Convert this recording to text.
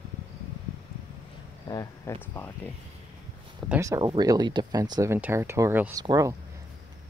Yeah, it's foggy. But there's a really defensive and territorial squirrel.